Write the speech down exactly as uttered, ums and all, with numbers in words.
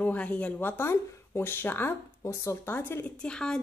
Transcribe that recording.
هي الوطن والشعب والسلطات الاتحادية.